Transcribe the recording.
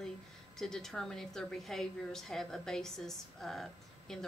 To determine if their behaviors have a basis in their